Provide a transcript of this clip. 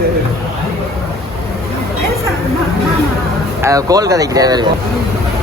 கோல் கதைக்கிறார்.